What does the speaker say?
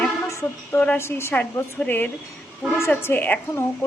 এখনও 70, 80, 60 বছরের পুরুষ আছে, এখনও।